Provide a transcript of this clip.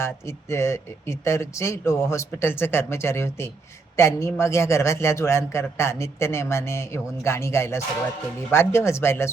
इतर जे हॉस्पिटलचे कर्मचारी होते त्यांनी मग या गर्भातल्या जुळांकरता नित्यनेमाने येऊन गाणी गायला सुरुवात केली, वाद्य वाजवायला.